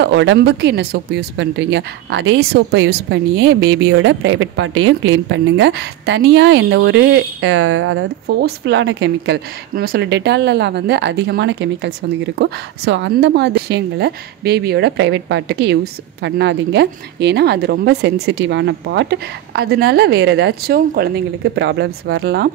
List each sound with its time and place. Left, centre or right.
0.0 s a woman's voice: right